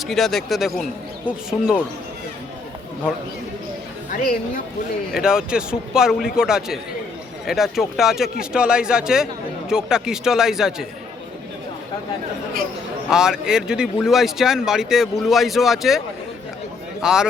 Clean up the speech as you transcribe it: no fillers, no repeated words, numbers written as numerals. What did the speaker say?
কিটা দেখতে দেখুন, খুব সুন্দর। এটা হচ্ছে সুপার উলিকোট আছে। এটা চোখটা আছে ক্রিস্টালাইজ আছে, চোখটা ক্রিস্টালাইজ আছে। আর এর যদি ব্লু আইস চান, বাড়িতে ব্লু আইসও আছে। আর।